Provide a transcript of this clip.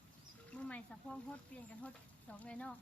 มือใหม่สะพวงฮดเปลี่ยนกันฮดสองเลยเนาะ